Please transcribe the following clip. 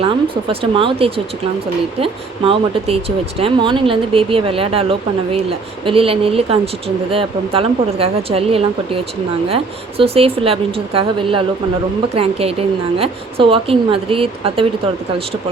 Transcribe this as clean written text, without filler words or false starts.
So first மாவு தேய்ச்சி வச்சுக்கலாம்னு சொல்லிட்டு மாவு மட்டும் தேய்ச்சி வச்சுட்டேன். மார்னிங்லேருந்து பேபியை விளையாட அலோவ் பண்ணவே இல்லை. வெளியில் நெல் காஞ்சிட்டு இருந்தது. அப்புறம் தளம் போடுறதுக்காக ஜல்லி எல்லாம் கொட்டி வச்சுருந்தாங்க. ஸோ சேஃப் இல்லை அப்படின்றதுக்காக வெளில அலோவ் பண்ணல. ரொம்ப கிராங்கி ஆகிட்டே இருந்தாங்க. ஸோ வாக்கிங் மாதிரி அத்தை வீட்டு தோட்டத்துக்கு அழைச்சிட்டு போகலாம்.